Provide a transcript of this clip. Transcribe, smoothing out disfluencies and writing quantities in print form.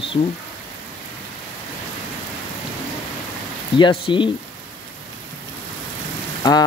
E assim a